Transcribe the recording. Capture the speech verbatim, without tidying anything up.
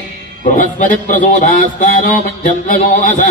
Brihaspati ప్రసూదాస్తానో ముంచంద్రగో.